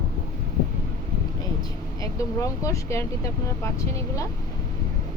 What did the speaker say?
এই যে একদম রংকশ গ্যারান্টিতে আপনারা পাচ্ছেন এগুলা।